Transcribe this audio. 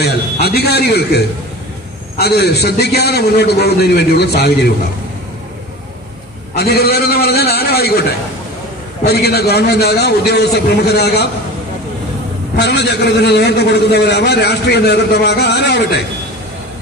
അധികാരികൾക്ക് അത് ശ്രദ്ധിക്കാതെ മുന്നോട്ട് പോകുന്നതിന് വേണ്ടിയുള്ള സാഹചര്യം ഉണ്ടാകും. അധികൃതരെന്ന് പറഞ്ഞാൽ ആരും ആയിക്കോട്ടെ, ഭരിക്കുന്ന ഗവൺമെന്റ് ആകാം, ഉദ്യോഗസ്ഥ പ്രമുഖരാകാം, ഭരണചക്രത്തിന് നേതൃത്വം കൊടുക്കുന്നവരാകാം, രാഷ്ട്രീയ നേതൃത്വമാകാം, ആരാവട്ടെ.